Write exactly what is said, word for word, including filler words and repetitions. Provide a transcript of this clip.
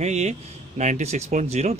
हैं ये ninety six point zero.